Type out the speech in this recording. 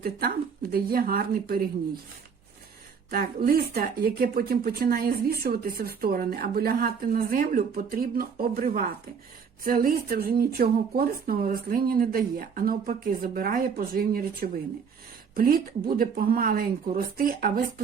Там, де є гарний перегній. Так, листя, яке потім починає звішуватися в сторони або лягати на землю, потрібно обривати. Це листя вже нічого корисного рослині не дає, а навпаки забирає поживні речовини. Плід буде помаленьку рости, а весь